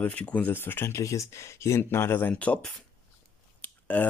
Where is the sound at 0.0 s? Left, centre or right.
Centre.